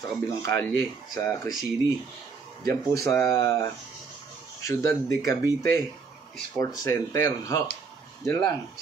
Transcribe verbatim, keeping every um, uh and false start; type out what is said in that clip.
Sa kabilang kalye, sa Crescini. Diyan po sa Ciudad de Cavite Sports Center. Ho. Diyan lang.